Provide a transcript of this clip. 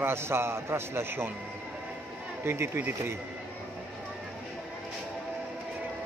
Sa Traslacion 2023.